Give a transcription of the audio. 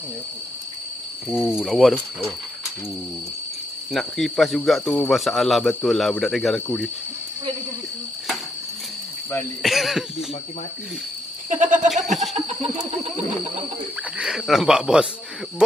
Lawa tu, lawa. Nak kipas juga tu masalah betul lah budak negara aku ni. Balik. Dik, makin mati dik. Nampak bos.